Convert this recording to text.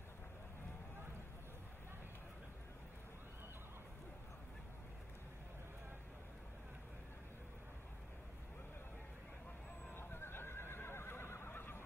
(no speech)